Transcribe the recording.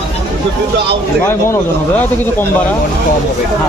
9 মন ওজন হবে, হয়তো কিছু কম বাড়া। কম হবে। হ্যাঁ।